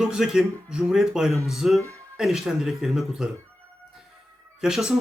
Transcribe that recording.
9 Ekim Cumhuriyet Bayramımızı en içten dileklerimle kutlarım. Yaşasın.